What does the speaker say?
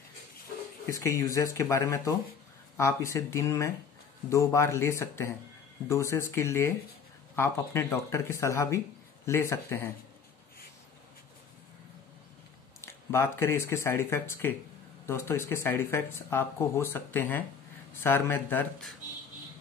इसके यूजेस के बारे में तो आप इसे दिन में 2 बार ले सकते हैं। डोसेस के लिए आप अपने डॉक्टर की सलाह भी ले सकते हैं। बात करें इसके साइड इफ़ेक्ट्स के, दोस्तों इसके साइड इफ़ेक्ट्स आपको हो सकते हैं सर में दर्द,